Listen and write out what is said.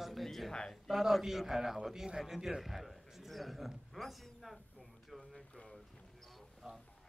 第一排，拉到第一排来，好吧？第一排跟第二排。没关系，那我们就那个请。好。